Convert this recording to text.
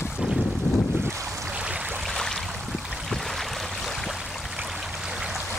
(no speech)